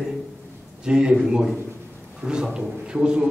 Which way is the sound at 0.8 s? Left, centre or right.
Centre.